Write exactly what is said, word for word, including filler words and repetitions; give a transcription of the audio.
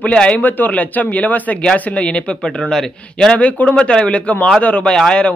புள்ளி ஐம்பத்தோரு லட்சம் இலவச கேஸ் சிலிண்டர் இணைப்பு பெற்றுள்ளனர். எனவே குடும்ப தலைவர்களுக்கு மாதம் ரூபாய் ஆயிரம்.